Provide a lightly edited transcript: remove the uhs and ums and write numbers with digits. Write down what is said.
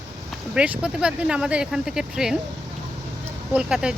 বৃহস্পতিবার দিন আমাদের এখান থেকে ট্রেন কলকাতায়।